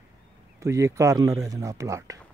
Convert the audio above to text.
तो ये कॉर्नर है जनाब प्लाट।